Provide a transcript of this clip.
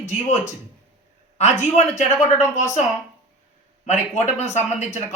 GO వచ్చింది. ఆ జీవోని చెడగొట్టడం కోసం మరి కూటమికి సంబంధించిన